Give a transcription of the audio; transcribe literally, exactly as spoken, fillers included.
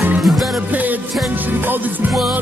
You better pay attention, or this world.